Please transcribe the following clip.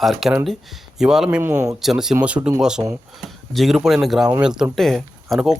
ఆర్కేనండి. ఇవాళ మేము చిన్న సినిమా షూటింగ్ కోసం జిగురుపూడి అనే గ్రామం వెళ్తుంటే అనుకోకుండా.